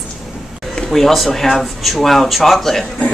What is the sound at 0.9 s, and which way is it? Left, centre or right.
Speech, centre.